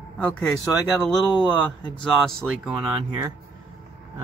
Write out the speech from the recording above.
Okay, so I got a little exhaust leak going on here.